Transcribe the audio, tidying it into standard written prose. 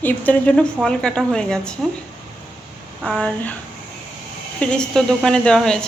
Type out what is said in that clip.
ইফতারের জন্য ফল কাটা হয়ে গেছে, আর ফ্রিজ তো দোকানে দেওয়া হয়েছে।